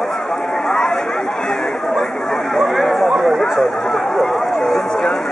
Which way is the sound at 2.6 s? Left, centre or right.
Centre.